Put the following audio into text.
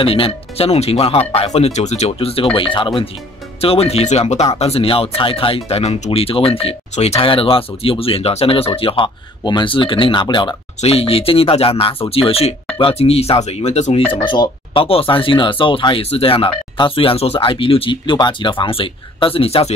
里面。像这种情况的话，99%就是这个尾插的问题。这个问题虽然不大，但是你要拆开才能处理这个问题。所以拆开的话，手机又不是原装，像那个手机的话，我们是肯定拿不了的。所以也建议大家拿手机回去，不要轻易下水，因为这东西怎么说，包括三星的时候它也是这样的。它虽然说是 IP 67、68级的防水，但是你下水。